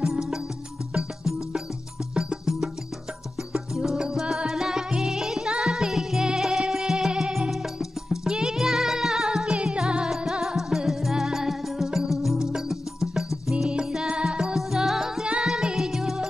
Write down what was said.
Cubalah kita fikir, jikalau kita tak bersatu, misal usung serami.